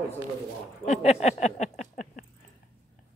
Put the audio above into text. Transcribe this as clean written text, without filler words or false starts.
Always a little off. Well, this is true.